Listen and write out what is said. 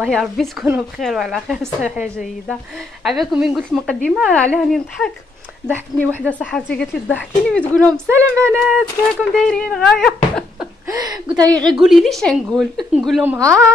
يا ربي تكونوا بخير وعلى خير، صحة جيدة. عباكم من قلت المقدمة علاه راني نضحك، ضحكتني وحده صاحبتي قالت لي تضحكيني من تقول لهم سلام بنات كيفكم دايرين غاية. قلت لها غير قولي لي شنقول، نقول لهم ها.